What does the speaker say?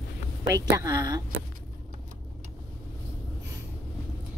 Wait lang ha.